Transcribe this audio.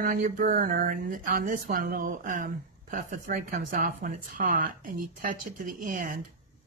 On your burner, and on this one, a little puff of thread comes off when it's hot, and you touch it to the end.